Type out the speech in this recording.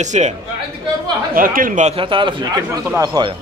ياسين. كلمة تعرفني، كلمة نطلع أخويا.